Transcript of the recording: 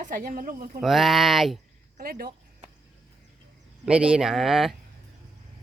ใส่ยามาลูกมันพ่น ว้าย ก็เลยดก ไม่ดีนะ